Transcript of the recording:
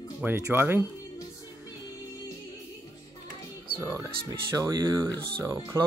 When you're driving. So let me show you. So close.